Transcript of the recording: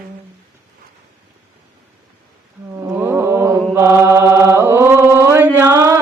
O ba o.